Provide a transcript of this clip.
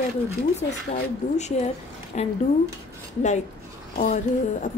तो do subscribe, do share and do like. और।